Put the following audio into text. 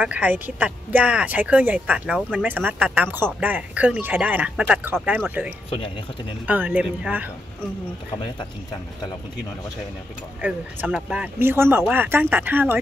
ใครที่ตัดหญ้าใช้เครื่องใหญ่ตัดแล้วมันไม่สามารถตัดตามขอบได้ เครื่องนี้ใช้ได้นะ มันตัดขอบได้หมดเลย ส่วนใหญ่เนี่ยเขาจะเน้น เออเล็มใช่ปะ แต่เขาไม่ได้ตัดจริงจังแต่เราพื้นที่น้อยเราก็ใช้อันนี้ไปก่อน เออสำหรับบ้าน มีคนบอกว่าจ้างตัด 500